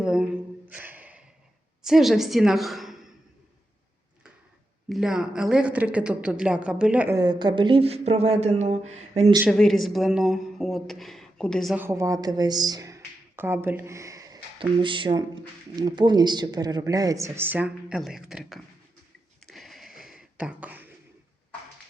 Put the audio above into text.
Це вже в стінах для електрики, тобто для кабелів проведено, верніше вирізблено, от, куди заховати весь кабель, тому що повністю переробляється вся електрика. Так.